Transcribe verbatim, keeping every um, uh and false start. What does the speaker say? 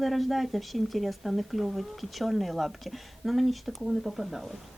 Рождаються, вообще интересно, у них клювики чорні, лапки. Но мені ще такого не попадалось.